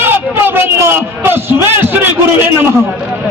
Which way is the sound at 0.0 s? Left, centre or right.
Right.